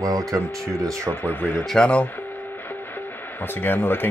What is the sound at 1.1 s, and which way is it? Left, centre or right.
Speech, left.